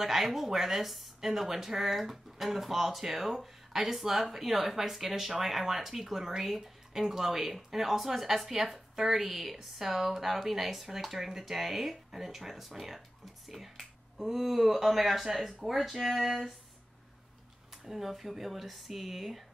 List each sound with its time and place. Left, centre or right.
0.0 s speech: centre
17.8 s speech: centre